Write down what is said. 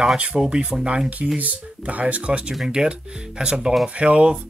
Large Phoebe for 9 keys, the highest cost you can get, has a lot of health.